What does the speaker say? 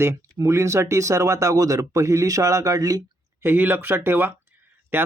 मुलींसाठी सर्वात अगोदर पहिली शाळा काढली, हेही लक्षात ठेवा. त्या.